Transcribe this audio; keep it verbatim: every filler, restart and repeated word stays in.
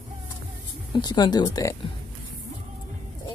What you gonna do with that?